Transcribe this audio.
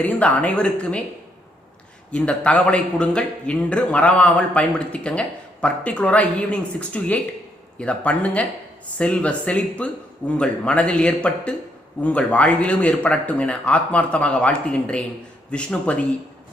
தெரிந்த அனைவருக்குமே இந்த தகவலை கொடுங்கள். இன்று மறவாமல் பயன்படுத்திக்கங்க. பர்டிகுலராக ஈவினிங் 6 to 8 இதை பண்ணுங்க. செல்வ செழிப்பு உங்கள் மனதில் ஏற்பட்டு உங்கள் வாழ்விலும் ஏற்படட்டும் என ஆத்மார்த்தமாக வாழ்த்துகின்றேன். விஷ்ணுபதி.